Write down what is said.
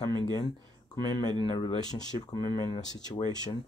Coming in, commitment in a relationship, commitment in a situation.